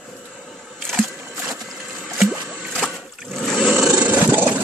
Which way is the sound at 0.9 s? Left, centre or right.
Centre.